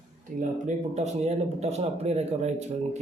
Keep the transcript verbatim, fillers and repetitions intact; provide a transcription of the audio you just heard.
சரிங்களா? அப்படியே put option ஏறின புட் ஆப்ஷன் அப்படியே ரெக்கவர் ஆகிடுச்சு பாருங்க.